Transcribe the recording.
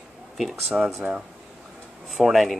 Phoenix Suns now. 4.99.